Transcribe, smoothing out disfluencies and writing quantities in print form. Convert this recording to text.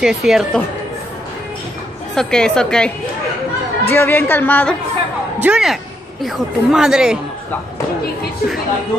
Sí, es cierto. Es ok, es ok. Gio bien calmado. Junior, hijo tu madre.